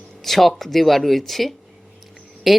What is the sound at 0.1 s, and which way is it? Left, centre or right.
Speech, centre.